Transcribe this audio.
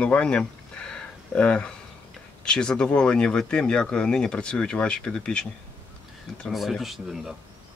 Тренування. Чи задоволені ви тим, як нині працюють ваші підопічні на тренуваннях? На сьогоднішній день, так. Да.